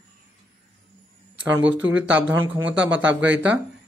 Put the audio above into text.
কারণ বস্তুগুলির তাপ ধারণ ক্ষমতা বা তাপগ্রাহিতা।